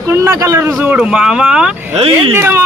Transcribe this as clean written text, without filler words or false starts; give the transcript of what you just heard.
కున్న కలర్ చూడు మామా.